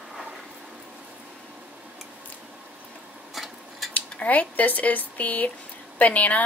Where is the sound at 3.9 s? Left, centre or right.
Left.